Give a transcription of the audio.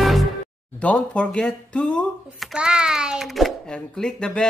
Don't forget to subscribe and click the bell.